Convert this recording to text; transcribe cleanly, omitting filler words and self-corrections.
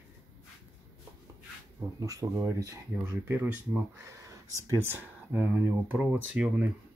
Вот, ну что говорить, я уже первый снимал. Спец, у него провод съемный.